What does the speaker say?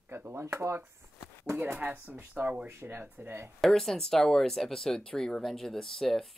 Got the lunchbox. We gotta have some Star Wars shit out today. Ever since Star Wars Episode 3, Revenge of the Sith,